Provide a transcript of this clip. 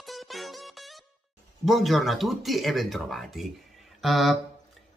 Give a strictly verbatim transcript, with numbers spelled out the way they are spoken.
Buongiorno a tutti e bentrovati. Uh,